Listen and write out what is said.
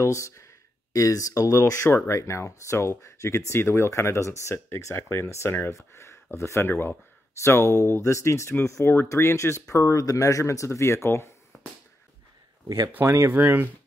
Is a little short right now. So as you can see, the wheel kind of doesn't sit exactly in the center of the Fenderwell. So this needs to move forward 3 inches per the measurements of the vehicle. We have plenty of room.